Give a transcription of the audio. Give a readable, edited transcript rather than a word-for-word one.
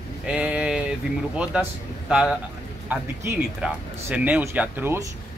Δημιουργώντας τα αντικίνητρα σε νέους γιατρούς.